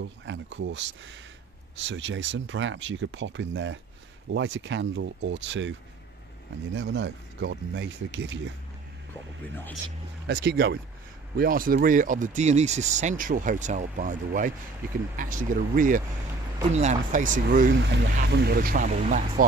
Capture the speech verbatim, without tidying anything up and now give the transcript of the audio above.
And of course, Sir Jason, perhaps you could pop in there, light a candle or two, and you never know, God may forgive you. Probably not. Let's keep going. We are to the rear of the Dionysus Central Hotel, by the way. You can actually get a rear inland facing room and you haven't got to travel that far.